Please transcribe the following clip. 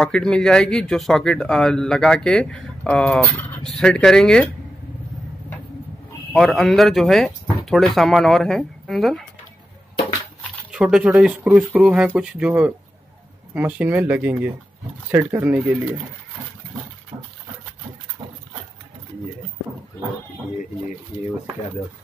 Socket मिल जाएगी, जो socket लगा के सेट करेंगे। और अंदर जो है थोड़े सामान और हैं, अंदर छोटे छोटे स्क्रू हैं कुछ जो मशीन में लगेंगे सेट करने के लिए। ये उसका।